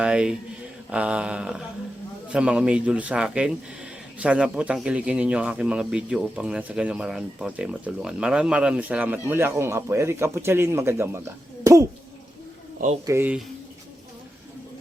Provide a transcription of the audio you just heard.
Sa mga may idolo sa akin. Sana po tangkilikin ninyo ang aking mga video upang nasa ganun marami po tayo matulungan. Maraming maraming salamat. Muli akong Apo Eric Apo Chalyn. Magandang umaga. Puh! Okay.